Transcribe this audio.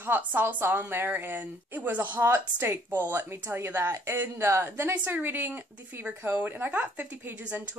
Hot salsa on there, and it was a hot steak bowl, let me tell you that. And then I started reading The Fever Code, and I got 50 pages into